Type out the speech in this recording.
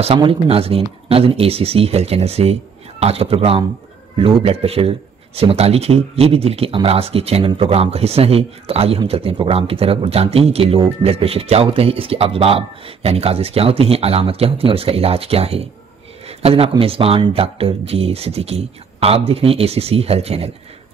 अस्सलाम वालेकुम नाज़रीन ACC health channel से आज का programme low blood pressure से मुतालिक है। ये भी दिल के अमराज के चैनल प्रोग्राम का हिस्सा है। तो आइए हम चलते हैं प्रोग्राम की तरफ और जानते हैं कि low blood pressure क्या होता है, इसके असबाब यानी काजेज़ क्या होते हैं, अलामत क्या होती हैं और इसका इलाज क्या है। नाज़रीन, आपका मेज़बान डॉक्टर जी सिद्दीकी, आप देख रहे हैं ACC health channel.